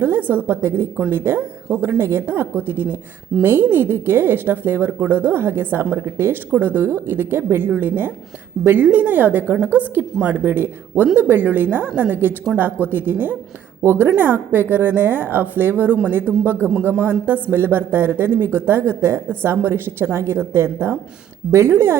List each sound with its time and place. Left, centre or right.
0.0 s a woman's voice: right